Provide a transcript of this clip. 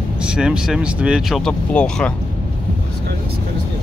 7,72, что-то плохо. Скользнет.